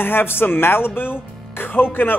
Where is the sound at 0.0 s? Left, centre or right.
Left.